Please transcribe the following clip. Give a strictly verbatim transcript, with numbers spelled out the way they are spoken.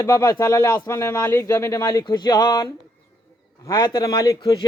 বাবা চালালে আসমানের মালিক, জমিনের মালিক খুশি হন, হায়াতের মালিক খুশি।